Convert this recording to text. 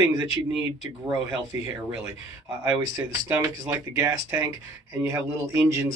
Things that you need to grow healthy hair, really. I always say the stomach is like the gas tank, and you have little engines.